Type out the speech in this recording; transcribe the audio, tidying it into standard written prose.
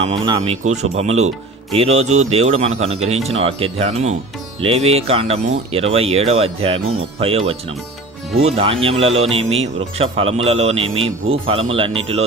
నామమున మీకు శుభములు. ఈరోజు దేవుడు మనకు అనుగ్రహించిన వాక్యధ్యానము లేవీయకాండము 27వ అధ్యాయము 30వ వచనం. భూధాన్యములలోనేమి వృక్ష ఫలములలోనేమి భూఫలములన్నిటిలో.